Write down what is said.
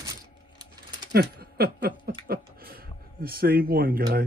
The same one, guys.